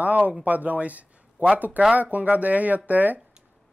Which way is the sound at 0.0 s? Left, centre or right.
Right.